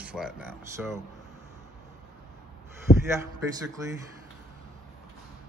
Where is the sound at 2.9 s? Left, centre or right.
Left.